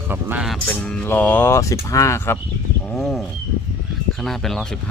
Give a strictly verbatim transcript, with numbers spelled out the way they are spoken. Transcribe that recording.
ขอบหน้าเป็นล้อ สิบห้า ครับ โอ้ ข้างหน้าเป็นล้อ